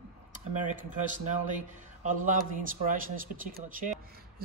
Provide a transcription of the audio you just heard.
American personality. I love the inspiration of this particular chair.